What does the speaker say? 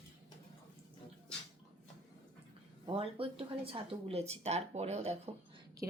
অল্প একটুখানি ছাতু গুলেছি, তারপরেও দেখো।